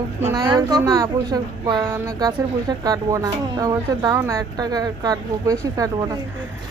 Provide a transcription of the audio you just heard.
না, বলছি না পুঁইশাক মানে গাছের পুঁইশাক কাটবো না। তা বলছে দাও না একটা কাটবো, বেশি কাটবো না।